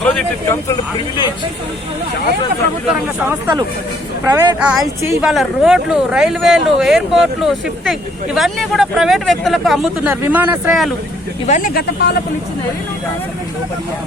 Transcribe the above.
It comes under privilege. అనేక ప్రభుత్వ రంగ సంస్థలు ప్రైవేట్ ఇచ్చి ఇవాళ రోడ్లు, రైల్వేలు, ఎయిర్పోర్ట్లు, షిఫ్టింగ్ ఇవన్నీ కూడా ప్రైవేట్ వ్యక్తులకు అమ్ముతున్నారు. విమానాశ్రయాలు ఇవన్నీ గత పాలకులు ఇచ్చినవి. ప్రైవేట్ వ్యక్తులకు.